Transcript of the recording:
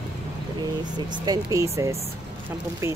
3, 6, 10 pieces. 10 pieces.